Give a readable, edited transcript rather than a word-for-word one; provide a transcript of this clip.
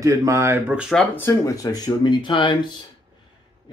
Did my Brooks Robinson, which I've showed many times.